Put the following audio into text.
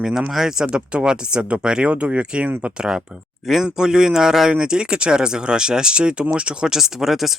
І намагається адаптуватися до періоду, в який він потрапив. Він полює на Араю не тільки через гроші, а ще й тому, що хоче створити.